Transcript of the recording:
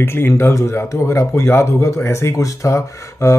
Indulge हो जाते हो। अगर आपको याद होगा तो ऐसे ही कुछ था।